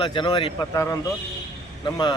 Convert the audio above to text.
ಜನವರಿ 26ರಂದು ನಮ್ಮ.